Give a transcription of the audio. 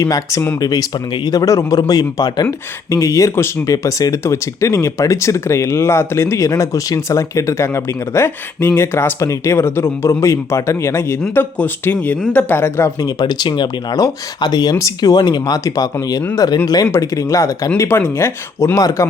Maximum revise பண்ணுங்கள். இதை விட ரொம்ப ரொம்ப இம்பார்ட்டன்ட், நீங்கள் year question papers எடுத்து வச்சுக்கிட்டு நீங்கள் படிச்சிருக்கிற எல்லாத்துலேருந்து என்னென்ன கொஸ்டின்ஸ் எல்லாம் கேட்டிருக்காங்க அப்படிங்கிறத நீங்கள் கிராஸ் பண்ணிக்கிட்டே வர்றது ரொம்ப ரொம்ப இம்பார்ட்டன்ட். ஏன்னா எந்த கொஸ்டின் எந்த பேராகிராஃப் நீங்கள் படிச்சீங்க அப்படின்னாலும் அதை எம்சிக்யூவாக நீங்கள் மாற்றி பார்க்கணும். எந்த ரெண்டு லைன் படிக்கிறீங்களோ அதை கண்டிப்பாக நீங்கள் ஒன் மார்க்காக.